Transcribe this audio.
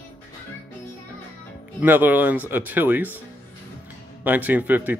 Netherlands Antilles, 1950.